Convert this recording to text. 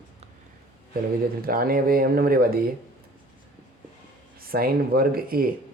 ચલો વિદ્યાર્થી મિત્રો, આને હવે એમને રહેવા દઈએ. સાઇન વર્ગ એ.